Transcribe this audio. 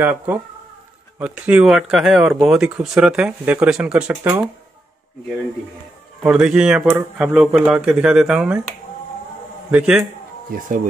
आपको। और 3 वाट का है और बहुत ही खूबसूरत है, डेकोरेशन कर सकते हो, गारंटी है। और देखिए यहाँ पर आप लोगों को ला के दिखा देता हूँ मैं। देखिए ये सब।